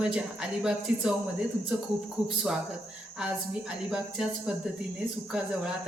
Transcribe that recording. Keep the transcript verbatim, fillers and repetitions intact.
मजा अलिबागची चवमध्ये तुमचं खूप खूप स्वागत. आज मी अलिबागच्याच पद्धतीने सुका जवळा.